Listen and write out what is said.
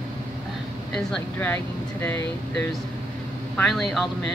Is like dragging today. There's finally all the